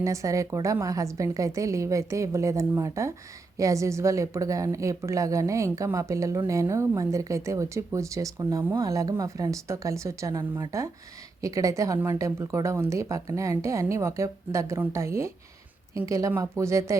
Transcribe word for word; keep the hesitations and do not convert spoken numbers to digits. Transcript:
అయినా సరే కూడా మా హస్బెండ్కి అయితే లీవ్ అయితే ఇవ్వలేదన్నమాట. యాజ్ యూజువల్ ఎప్పుడు కానీ ఎప్పుడులాగానే ఇంకా మా పిల్లలు నేను మందిరికి అయితే వచ్చి పూజ చేసుకున్నాము. అలాగే మా ఫ్రెండ్స్తో కలిసి వచ్చానన్నమాట. ఇక్కడైతే హనుమాన్ టెంపుల్ కూడా ఉంది పక్కనే, అంటే అన్నీ ఒకే దగ్గర ఉంటాయి. ఇంక ఇలా మా పూజ అయితే.